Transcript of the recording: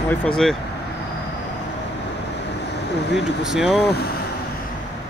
Vamos aí fazer o vídeo pro senhor.